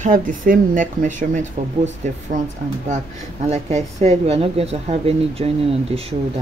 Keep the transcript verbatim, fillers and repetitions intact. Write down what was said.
Have the same neck measurement for both the front and back, and like I said, we are not going to have any joining on the shoulder.